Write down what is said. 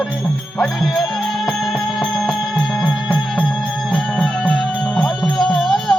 Vadivel.